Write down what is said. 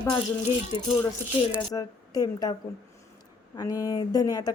भाजून घ्यायचे थोडंसं तेलाचा थेंब टाकून. आणि धने आता.